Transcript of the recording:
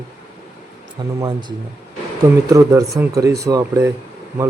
હનુમાનજીના. તો મિત્રો, દર્શન કરીશું આપણે.